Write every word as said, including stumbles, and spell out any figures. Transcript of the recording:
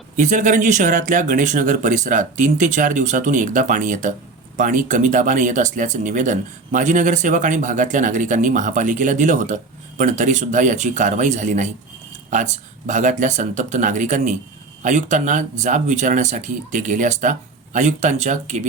इचलकरंजी शहरातल्या गणेशनगर परिसरात तीन ते चार दिवसातून एकदा पाणी येतं. पाणी कमी दाबाने येत असल्याचं निवेदन माजी नगरसेवक आणि भागातल्या नागरिकांनी महापालिकेला दिलं होतं, पण तरीसुद्धा याची कारवाई झाली नाही. आज भागातल्या संतप्त नागरिकांनी आयुक्तांना जाब विचारण्यासाठी ते गेले असता आयुक्तांच्या केबिन.